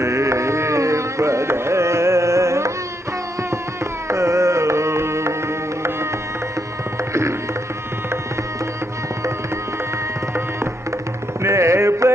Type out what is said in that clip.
pada.